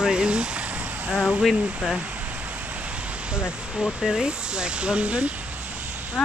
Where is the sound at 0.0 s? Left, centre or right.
Centre.